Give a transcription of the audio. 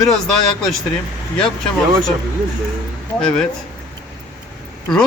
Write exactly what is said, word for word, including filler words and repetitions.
Biraz daha yaklaştırayım. Yap Kemal Usta. Yavaş yapayım değil mi böyle? Evet.